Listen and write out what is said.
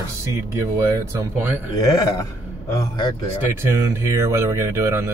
Seed giveaway at some point. Yeah. Oh, heck yeah. Stay tuned here, whether we're going to do it on